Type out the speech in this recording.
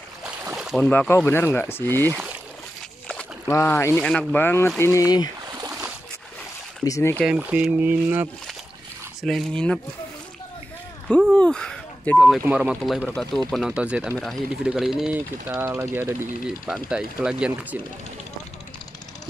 Pohon bakau bener nggak sih? Wah, ini enak banget ini. Di sini camping, nginep. Selain nginep. Jadi assalamualaikum warahmatullahi wabarakatuh, penonton Zaid Amir Ahi. Di video kali ini kita lagi ada di pantai Kelagian Kecil.